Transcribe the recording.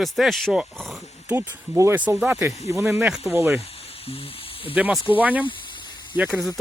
Через те, що тут були солдати і вони нехтували демаскуванням, як результат.